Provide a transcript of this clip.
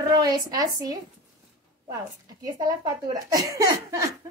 Es así. Wow, aquí está la factura.